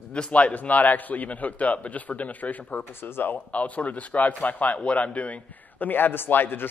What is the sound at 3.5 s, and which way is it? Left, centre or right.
Speech, left.